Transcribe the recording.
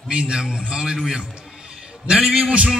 Minden van. Halleluja. Deli Vilmosról.